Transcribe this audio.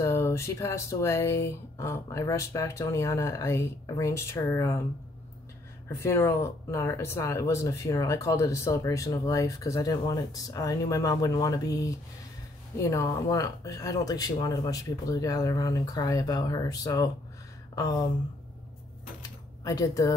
So she passed away. I rushed back to Oneonta. I arranged her funeral. It wasn't a funeral. I called it a celebration of life because I didn't want it. I knew my mom wouldn't want to be, you know, I don't think she wanted a bunch of people to gather around and cry about her. So I did the